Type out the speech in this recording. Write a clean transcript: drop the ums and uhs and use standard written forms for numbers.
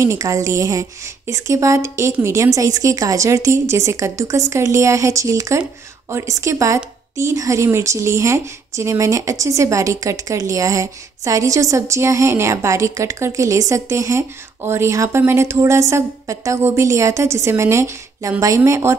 निकाल दिए हैं। इसके बाद एक मीडियम साइज़ की गाजर थी जिसे कद्दूकस कर लिया है छीलकर, और इसके बाद 3 हरी मिर्च ली हैं जिन्हें मैंने अच्छे से बारीक कट कर लिया है। सारी जो सब्जियां हैं इन्हें आप बारीक कट करके ले सकते हैं। और यहाँ पर मैंने थोड़ा सा पत्ता गोभी लिया था जिसे मैंने लंबाई में और